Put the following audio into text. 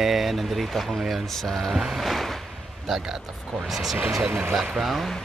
And nandito ako ngayon sa dagat, of course. As you can see at my background.